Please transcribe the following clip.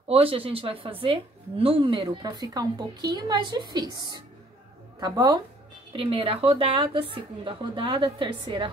Hoje a gente vai fazer número para ficar um pouquinho mais difícil, tá bom? Primeira rodada, segunda rodada, terceira